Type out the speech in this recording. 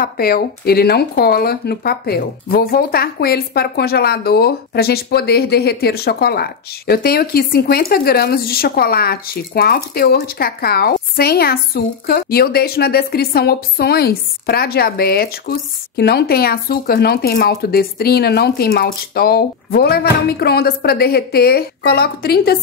Papel, ele não cola no papel. Vou voltar com eles para o congelador para a gente poder derreter o chocolate. Eu tenho aqui 50 gramas de chocolate com alto teor de cacau, sem açúcar, e eu deixo na descrição opções para diabéticos, que não tem açúcar, não tem maltodextrina, não tem maltitol. Vou levar ao micro-ondas para derreter, coloco 30